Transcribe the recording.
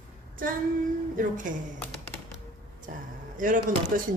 짠! 이렇게. 자, 여러분 어떠신지?